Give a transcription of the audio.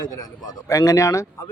ഇതിന് അനുപാതം. എങ്ങനെയാണ്?